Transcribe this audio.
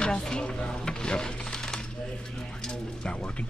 Jesse? Yep. It's not working.